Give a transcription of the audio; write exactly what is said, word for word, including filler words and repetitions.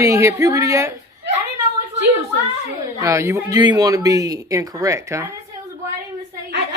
Ain't hit puberty yet? I didn't know which one it was. Uh, you you didn't want to be incorrect, huh? I didn't say it was a boy. I didn't even say. I,